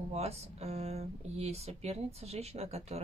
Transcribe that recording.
У вас есть соперница, женщина, которая